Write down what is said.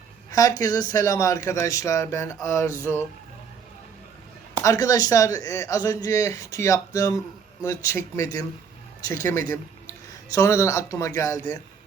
Herkese selam arkadaşlar. Ben Arzu. Arkadaşlar az önceki yaptığımı çekmedim. Çekemedim. Sonradan aklıma geldi.